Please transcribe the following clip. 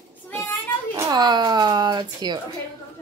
Oh, that's cute.